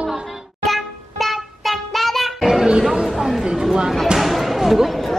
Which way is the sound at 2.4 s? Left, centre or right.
Centre.